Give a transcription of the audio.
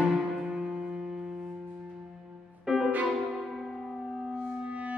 (no speech)